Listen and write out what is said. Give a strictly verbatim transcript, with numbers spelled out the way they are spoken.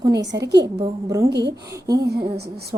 కునేసరికి Bhringi.